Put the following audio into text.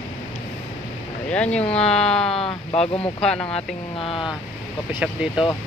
Ayan yung bago mukha ng ating coffee shop dito.